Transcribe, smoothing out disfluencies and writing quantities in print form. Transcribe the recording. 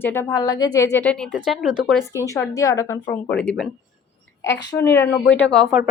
যেটা ভালো লাগে, যে যেটা নিতে চান দ্রুত করে স্ক্রিনশট দিয়ে অর্ডার কনফার্ম করে দিবেন। 199 টাকা অফার।